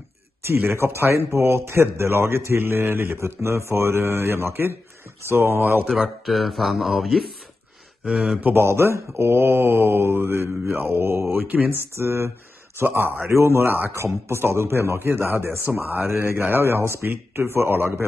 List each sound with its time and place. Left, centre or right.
0.5 s a man's voice: right
3.2 s a man's voice: right
5.9 s speech: centre
8.0 s speech: centre
8.5 s speech: right
11.9 s a man's voice: right
13.3 s a man's voice: right